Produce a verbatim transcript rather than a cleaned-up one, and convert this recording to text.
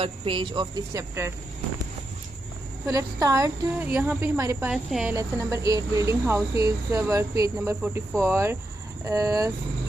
Page of this chapter. So let's start. यहाँ पे हमारे पास है lesson number eight, building houses, work page number forty four.